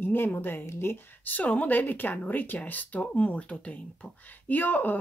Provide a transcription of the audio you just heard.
I miei modelli sono modelli che hanno richiesto molto tempo. Io